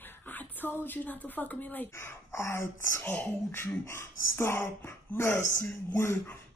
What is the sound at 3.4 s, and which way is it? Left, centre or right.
Speech, left.